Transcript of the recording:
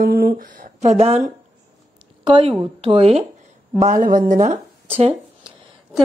પ્રદાન કયું? તો એ બાલવંદના છે.